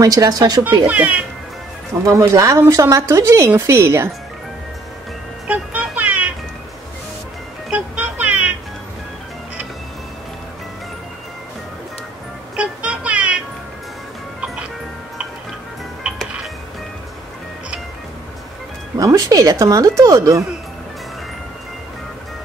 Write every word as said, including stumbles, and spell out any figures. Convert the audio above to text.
Mãe tirar sua chupeta. Então vamos lá, vamos tomar tudinho, filha. Vamos, filha, tomando tudo.